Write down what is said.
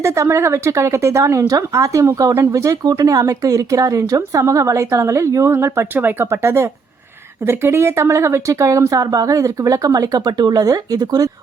தமிழக வெற்றிக் கழகத்தை தான் என்றும் அதிமுகவுடன் விஜய் கூட்டணி அமைக்க இருக்கிறார் என்றும் சமூக வலைதளங்களில் யூகங்கள் பற்றி வைக்கப்பட்டது. இதற்கிடையே தமிழக வெற்றிக் கழகம் சார்பாக இதற்கு விளக்கம் அளிக்கப்பட்டுள்ளது. இது குறித்து.